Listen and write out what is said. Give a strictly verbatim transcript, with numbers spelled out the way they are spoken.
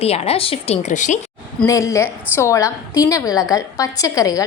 യാണ് ഷിഫ്റ്റിംഗ് കൃഷി. നെല്ല്, ചോളം, തിനവിളകൾ, പച്ചക്കറികൾ.